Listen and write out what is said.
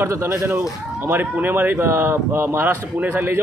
તો તને છે ને અમારી પુણેમાં, મહારાષ્ટ્ર પુણે સાઈડ લઈ જાઉં.